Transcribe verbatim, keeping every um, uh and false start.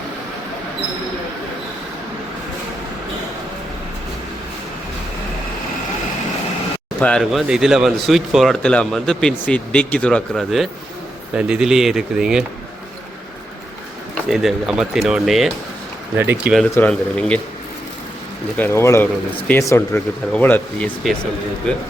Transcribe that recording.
பாருங்க, இந்த இதில் வந்து சுவிட்ச் போகிற இடத்துல வந்து பின் சீட் டிக்கி துறக்கிறது இந்த இதுலேயே இருக்குதுங்க. இந்த அமர்த்தின உடனே இந்த டிக்கி வந்து திறந்துடும். இங்கே இந்த பாருங்க, எவ்வளோ ஒரு ஸ்பேஸ் ஒன்று இருக்குது பாருங்க, எவ்வளோ பெரிய ஸ்பேஸ் ஒன்று இருக்குது.